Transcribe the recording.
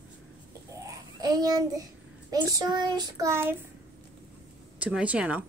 And make sure you subscribe to my channel.